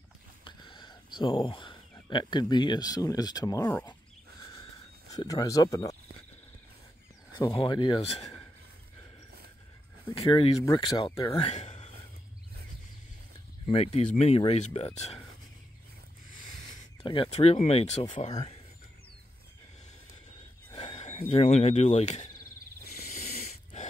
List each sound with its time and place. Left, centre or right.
0.4 s speech: centre
5.1 s speech: centre
7.3 s speech: centre
10.1 s speech: left
11.4 s a sound: left
13.7 s speech: left
17.0 s speech: left
20.7 s speech: left
23.1 s snort: left